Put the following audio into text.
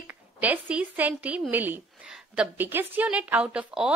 Deci, centi, milli. The biggest unit out of all